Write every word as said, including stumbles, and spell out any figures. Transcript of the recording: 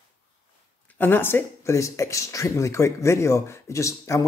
And that's it for this extremely quick video. It just, I'm